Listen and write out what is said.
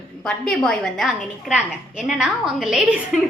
Birthday boy வந்து அங்கே நிற்கிறாங்க. என்னன்னா அங்கே லேடிஸ்.